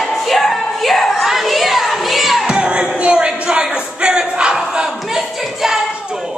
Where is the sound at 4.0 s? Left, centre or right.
Centre.